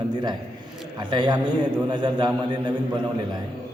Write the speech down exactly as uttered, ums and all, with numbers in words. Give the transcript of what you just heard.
मंदिर आहे. आता हे आम्ही दोन हजार दहामध्ये नवीन बनवलेलं आहे.